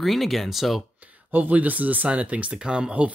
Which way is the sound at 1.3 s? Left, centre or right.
Right.